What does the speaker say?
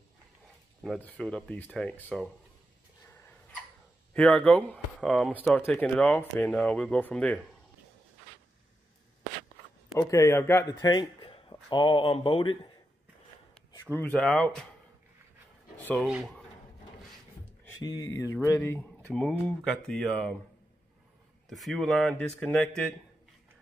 And I just filled up these tanks. So here I go. I'm gonna start taking it off and we'll go from there. Okay, I've got the tank all unbolted. Screws are out. So she is ready to move. Got the fuel line disconnected.